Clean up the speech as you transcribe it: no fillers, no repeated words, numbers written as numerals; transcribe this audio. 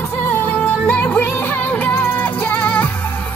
주는 건 날 위한 거야.